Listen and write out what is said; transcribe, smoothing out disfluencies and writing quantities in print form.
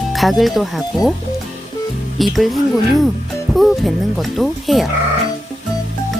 가글도 하고 입을 헹군 후 후 뱉는 것도 해요.